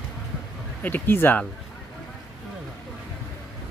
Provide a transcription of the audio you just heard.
এটা কি জাল?